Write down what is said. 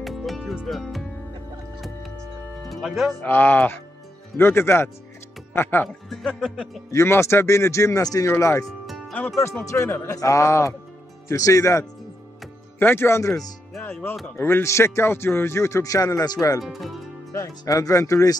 Don't use the like that. Ah, look at that. You must have been a gymnast in your life. I'm a personal trainer. Ah, you see that. Thank you, Andres. Yeah, you're welcome. I will check out your YouTube channel as well. Thanks. Adventurist.